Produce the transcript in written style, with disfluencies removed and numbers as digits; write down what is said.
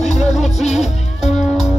Bible nous dit.